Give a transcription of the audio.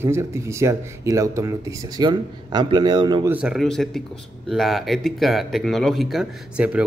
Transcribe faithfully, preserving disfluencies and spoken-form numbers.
Artificial y la automatización han planeado nuevos desarrollos éticos. La ética tecnológica se preocupa.